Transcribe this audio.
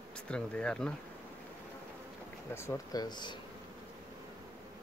Strâng de iarnă, le sortez.